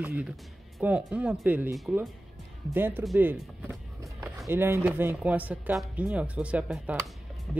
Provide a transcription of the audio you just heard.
Com uma película dentro dele. Ele ainda vem com essa capinha, ó, que se você apertar